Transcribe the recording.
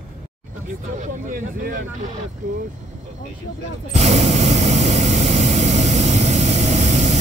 Co pomiędzy, Artur, powtórz? On się obraca.